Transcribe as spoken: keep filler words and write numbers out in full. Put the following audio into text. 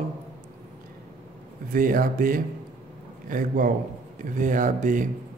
V A B é igual V A B.